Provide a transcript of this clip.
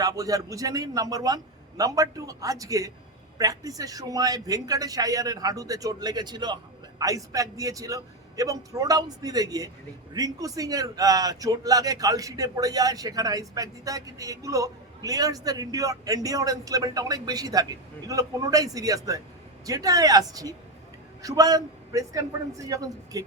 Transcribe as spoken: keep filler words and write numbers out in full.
যা বোঝার বুঝে নিন, number one. Number two, আজকে প্র্যাকটিসের সময় ভেঙ্কটেশ আইয়ারের হাঁটুতে চোট লেগেছিল, আইস প্যাক দিয়েছিল এবং থ্রো ডাউনস দিতে গিয়ে রিঙ্কু সিং এর আহ, চোট লাগে, কালশিটে পড়ে যায়, সেখানে আইস প্যাক দিতে হয়। কিন্তু এগুলো প্লেয়ার্সদের এন্ডিওরেন্স লেভেলটা অনেক বেশি থাকে, এগুলো কোনোটাই সিরিয়াস নয়। যেটায় আসছি, শুভায়ন প্রেস কনফারেন্সে যখন।